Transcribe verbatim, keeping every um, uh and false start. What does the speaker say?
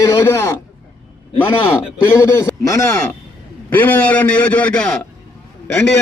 ఈ రోజున మన తెలుగుదేశం, మన భీమవరం నియోజకవర్గ ఎన్డీఏ.